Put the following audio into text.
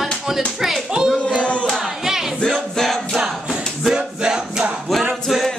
On the track. Ooh, yeah. Zip, zap, zap. Zip, zap, zap. What up, twins?